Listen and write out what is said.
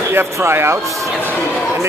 You have tryouts, and